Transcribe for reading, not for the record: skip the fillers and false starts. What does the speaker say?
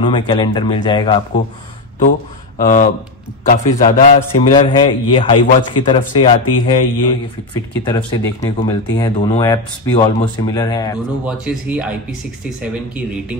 में कैलेंडर मिल जाएगा आपको। तो काफ़ी ज़्यादा सिमिलर है। ये हाई वॉच की तरफ से आती है, ये फिटबिट की तरफ से देखने को मिलती है। दोनों ऐप्स भी ऑलमोस्ट सिमिलर है। दोनों वॉचेस ही IP67 की रेटिंग।